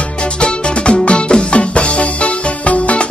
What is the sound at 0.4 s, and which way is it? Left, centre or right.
Music, left.